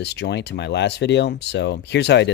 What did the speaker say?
This joint in my last video, so here's how I did.